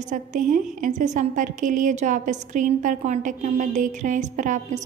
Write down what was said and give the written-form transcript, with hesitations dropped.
सकते हैं। इनसे संपर्क के लिए जो आप स्क्रीन पर कॉन्टैक्ट नंबर देख रहे हैं, इस पर आप।